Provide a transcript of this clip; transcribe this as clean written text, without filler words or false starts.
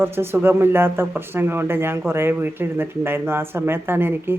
കുറച്ച് സുഖമില്ലാത്ത പ്രശ്നങ്ങൾ കൊണ്ട് ഞാൻ കുറേ വീട്ടിലിരുന്നിട്ടുണ്ടായിരുന്നു. ആ സമയത്താണ് എനിക്ക്.